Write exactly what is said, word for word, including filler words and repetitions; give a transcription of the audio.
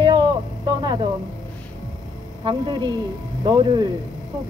되어 떠나던 강들이 너를.